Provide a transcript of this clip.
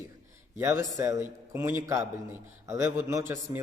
Я веселий, комунікабельний, але водночас сміливий.